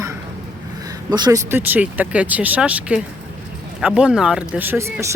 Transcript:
Бо щось стучить таке, чи шашки, або нарди. Щось.